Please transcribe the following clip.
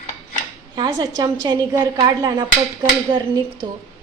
असा चमच्याने गर काढला ना पटकन गर निघतो.